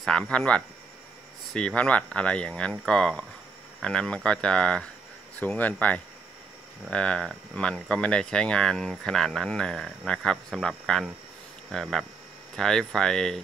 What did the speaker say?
3,000 วัตต์ 4,000 วัตต์อะไรอย่างนั้นก็ อันนั้นมันก็จะ สูงเกินไป มันก็ไม่ได้ใช้งานขนาดนั้นนะครับสำหรับการ แบบใช้ไฟ